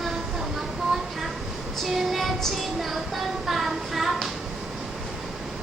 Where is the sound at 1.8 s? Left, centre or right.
Centre.